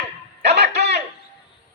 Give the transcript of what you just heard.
Number 10।